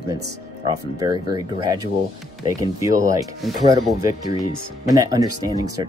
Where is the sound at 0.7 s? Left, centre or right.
Centre.